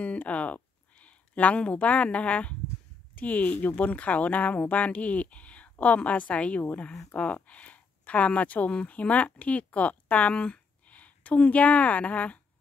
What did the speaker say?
หลังหมู่บ้านนะคะ ที่อยู่บนเขานะคะ หมู่บ้านที่ อ้อมอาศัยอยู่นะคะ ก็ พามาชมหิมะที่เกาะตาม ทุ่งหญ้านะคะ